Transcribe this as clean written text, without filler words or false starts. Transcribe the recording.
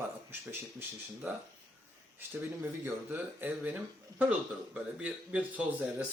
Var 65-70 yaşında. İşte benim evi gördü. Ev benim pırıl pırıl böyle bir toz zerresi.